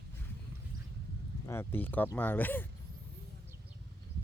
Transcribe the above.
น่าตีกอล์ฟมากเลย